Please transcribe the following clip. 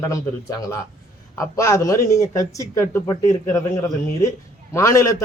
கண்டனம் தெரிவிச்சாங்களா? அப்போ அது மாதிரி நீங்கள் கட்சி கட்டுப்பட்டு இருக்கிறதுங்கிறத மீறி மாநில.